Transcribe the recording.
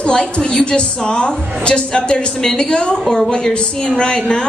Liked what you just saw just up there just a minute ago, or what you're seeing right now,